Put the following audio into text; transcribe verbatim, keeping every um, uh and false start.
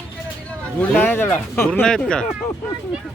दूर नाही त्याला. दूर नाही आहेत का?